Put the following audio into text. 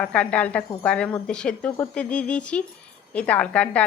তড়কার ডালটা কুকারের মধ্যে সেদ্ধ করতে দিয়ে দিয়েছি। এই তড়কার ডাল।